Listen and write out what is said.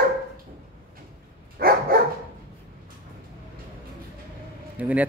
Những cái nét.